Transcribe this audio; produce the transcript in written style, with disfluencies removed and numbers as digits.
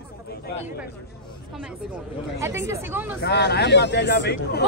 Ímpar. Começa. É 30 segundos? Caralho, a plateia já vem.